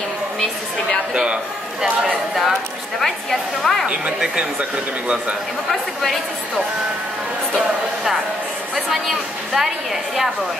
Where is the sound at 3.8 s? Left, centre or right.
Right.